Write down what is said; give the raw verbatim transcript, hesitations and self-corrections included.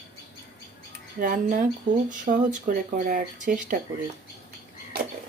রান্না খুব সহজ করে করার চেষ্টা করি।